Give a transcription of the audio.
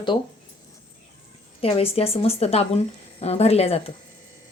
त्यावेळेस ते असं मस्त दाबून भरल्या जातं.